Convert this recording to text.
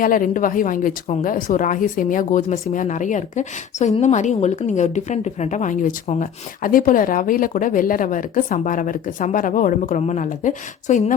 ரெண்டு வகை வாங்கி வச்சுக்கோங்க. ஸோ ராகி சேமியா, கோதுமை சேமியா நிறைய இருக்குது. ஸோ இந்த மாதிரி உங்களுக்கு நீங்கள் டிஃப்ரெண்ட் டிஃப்ரெண்ட்டாக வாங்கி வச்சுக்கோங்க. அதே போல் ரவையில் கூட வெள்ளை ரவை இருக்குது, சம்பா ரவை இருக்குது. சம்பா ரவை உடம்புக்கு ரொம்ப நல்லது. ஸோ இந்த